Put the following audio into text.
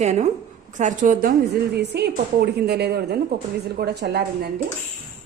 ఒకసారి చూద్దాం, విజిల్ తీసి పప్పు ఉడికిందో లేదో ఉడికిందో. కుక్కర్ విజిల్ కూడా చల్లారిందండి.